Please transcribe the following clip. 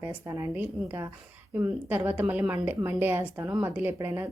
వేస్తానండి. ఇంకా తర్వాత మళ్ళీ మండే వేస్తాను. మధ్యలో ఎప్పుడైనా.